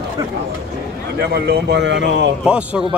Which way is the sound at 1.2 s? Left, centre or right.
Right.